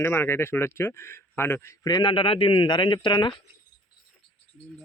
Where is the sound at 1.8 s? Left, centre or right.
Left.